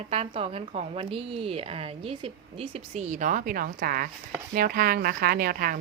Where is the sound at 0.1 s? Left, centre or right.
Right.